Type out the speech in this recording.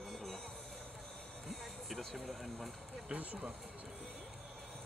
Wand, oder? Hm? Geht das hier mit der einen Wand? Das ist super. Sehr gut.